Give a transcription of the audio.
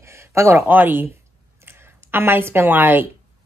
If I go to Aldi, I might spend like